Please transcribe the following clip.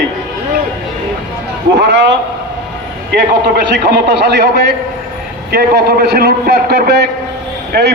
উহারা কে কত বেশি ক্ষমতাশালী হবে, কে কত বেশি লুটপাট করবে, এই।